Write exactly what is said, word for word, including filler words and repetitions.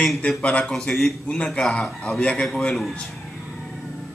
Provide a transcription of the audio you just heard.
Para conseguir una caja había que coger lucha.